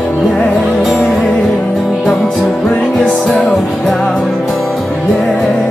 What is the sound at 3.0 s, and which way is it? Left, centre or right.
Music, centre.